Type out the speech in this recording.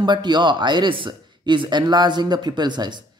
But your iris is enlarging the pupil size.